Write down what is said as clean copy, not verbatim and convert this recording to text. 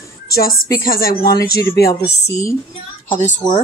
just because I wanted you to be able to see how this works.